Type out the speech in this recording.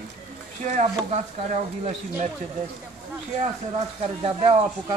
Și ăia bogați care au vilă și Mercedes, și ăia săraci care de-abia au apucat.